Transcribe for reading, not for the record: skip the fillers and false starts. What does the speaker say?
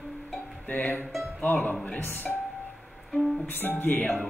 Det er dagene våre. Oksygenet.